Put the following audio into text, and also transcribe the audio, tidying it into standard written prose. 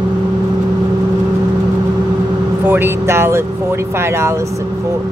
$40, $45.